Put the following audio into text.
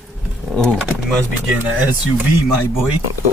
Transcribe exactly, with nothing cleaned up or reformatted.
Oh, you must be getting an S U V, my boy.